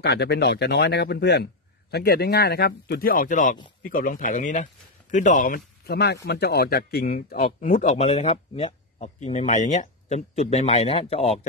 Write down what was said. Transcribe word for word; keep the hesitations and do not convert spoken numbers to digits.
อกาสจะเป็นดอกจะน้อยนะครับเพื่อนๆสังเกตได้ง่ายนะครับ จุดที่ออกจะดอกพี่กบลองถ่ายตรงนี้นะคือดอกมันสามารถมันจะออกจากกิ่งออกมุดออกมาเลยนะครับเนี้ยออกกิ่งใหม่ๆอย่างเงี้ยจุดใหม่ๆนะจะออกจะ